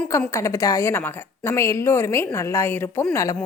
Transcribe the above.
Come கணபதாய நமக. நம்ம எல்லோருமே நல்லா இருப்போம், நலமோ.